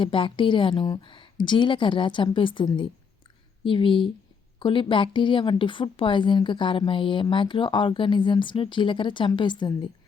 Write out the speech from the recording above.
బ్యాక్టీరియాను జీలకర్ర చంపేస్తుంది. ఇవి కొలి బ్యాక్టీరియా వంటి ఫుడ్ పాయిజన్కు కారణమయ్యే మైక్రో ఆర్గానిజమ్స్ను జీలకర్ర చంపేస్తుంది.